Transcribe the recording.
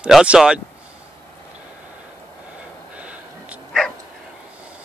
Outside.